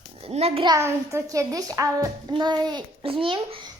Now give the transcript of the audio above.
Nagrałem to kiedyś, ale no i z nim.